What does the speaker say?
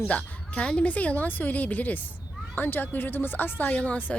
Kendimize yalan söyleyebiliriz. Ancak vücudumuz asla yalan